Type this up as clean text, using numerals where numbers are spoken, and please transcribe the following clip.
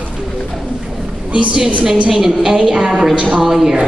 These students maintain an A average all year.